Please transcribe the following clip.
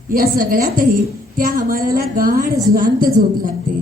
या सगळ्यातही त्या हमालाला गाढ शांत झोप लागते.